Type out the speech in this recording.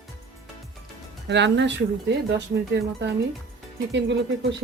রান্নার শুরুতে 10 মিনিটের মতো আমি চিকেনগুলোকে কষিয়ে।